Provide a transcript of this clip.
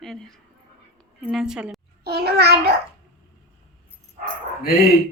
ಇನ್ನೊಂದ್ಸಲ. ಏನು ಮಾಡು? ಏಯ್.